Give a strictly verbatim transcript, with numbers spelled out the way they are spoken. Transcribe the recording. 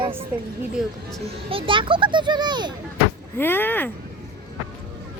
আস্তে ভিডিও করছি। এই দেখো কত জোরে। হ্যাঁ।